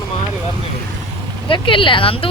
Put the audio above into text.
ഇതൊക്കെയല്ല Nandu.